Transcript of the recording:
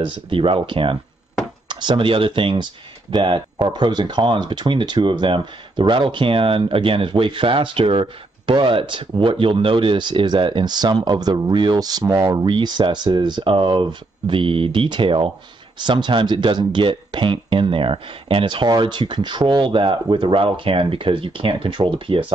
The Rattlecan. Some of the other things that are pros and cons between the two of them, the Rattle Can, again, is way faster, but what you'll notice is that in some of the real small recesses of the detail, sometimes it doesn't get paint in there. And it's hard to control that with a rattle can because you can't control the PSI.